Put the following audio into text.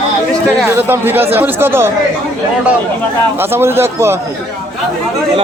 30 টাকার দাম ঠিক আছে। মরিচ কত? কাঁচামরিচ এক পোয়া।